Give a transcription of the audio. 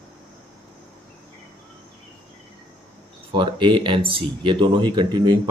For A and C, ये दोनों ही continuing.